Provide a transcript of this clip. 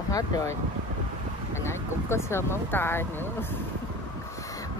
Hết rồi. Hồi nãy cũng có sơn móng tay nữa.